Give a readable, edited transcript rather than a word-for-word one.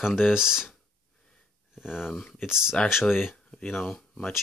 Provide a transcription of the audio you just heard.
On this, it's actually, you know, much